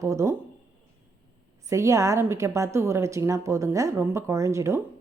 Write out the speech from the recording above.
போதும். செய்ய ஆரம்பிக்க பார்த்து ஊற வச்சிங்கன்னா போதுங்க, ரொம்ப குழஞ்சிடும்.